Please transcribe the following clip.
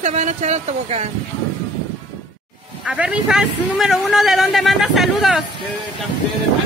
Se van a echar al tobogán. A ver, mi fans número 1, ¿de dónde manda saludos?